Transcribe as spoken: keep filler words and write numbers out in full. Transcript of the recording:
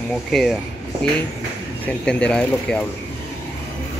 Cómo queda y se entenderá de lo que hablo.